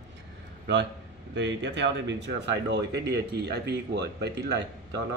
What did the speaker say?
Rồi thì tiếp theo thì mình sẽ phải đổi cái địa chỉ IP của máy tính này cho nó.